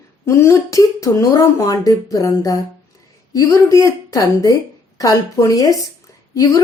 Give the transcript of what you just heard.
390ஆம் ஆண்டு பிறந்தார். இவருடைய தந்தை கால்போனியஸ்.